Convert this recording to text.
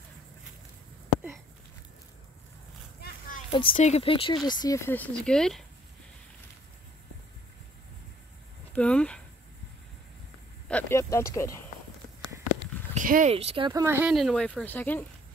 Let's take a picture to see if this is good. Boom. Oh, yep, that's good. Okay, just gotta put my hand in the way for a second.